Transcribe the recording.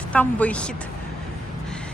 Там вихід.